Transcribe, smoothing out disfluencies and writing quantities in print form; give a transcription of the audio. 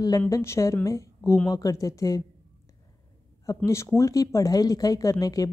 London शहर में घूमा करते थे। अपनी स्कूल की पढ़ाई लिखाई करने के।